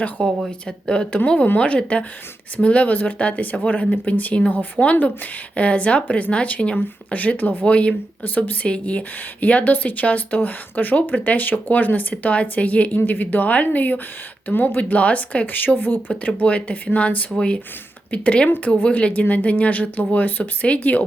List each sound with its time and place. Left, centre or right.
0.2 s speech: left
15.5 s speech: left
16.2 s speech: left
18.4 s speech: left
18.7 s speech: left